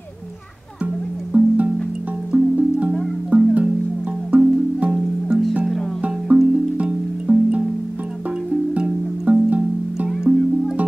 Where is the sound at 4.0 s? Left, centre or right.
Centre.